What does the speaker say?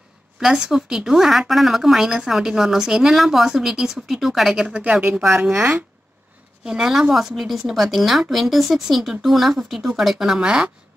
Plus 52 add பண்ணால் நமக்கு minus 17 வரணும். ஸோ என்னெல்லாம் பாசிபிலிட்டிஸ் 52 கிடைக்கிறதுக்கு அப்படின்னு பாருங்கள். என்னெல்லாம் பாசிபிலிட்டிஸ்னு பார்த்தீங்கன்னா 26 இன்ட்டு 2னா 52 கிடைக்கும் நம்ம.